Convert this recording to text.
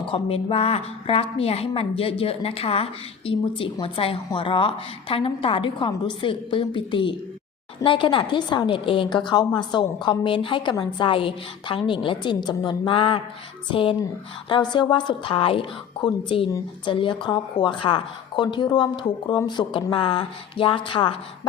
คอมเมนต์ว่ารักเมียให้มันเยอะๆนะคะ อีโมจิหัวใจหัวเราะ ทั้งน้ำตาด้วยความรู้สึกปลื้มปิติ ในขณะที่ชาวเน็ตเองก็เข้ามาส่งคอมเมนต์ให้กำลังใจทั้งหนิงและจินจำนวนมาก เช่น เราเชื่อว่าสุดท้ายคุณจินจะเลือกครอบครัวค่ะ คนที่ร่วมทุกข์ร่วมสุขกันมา ยากค่ะ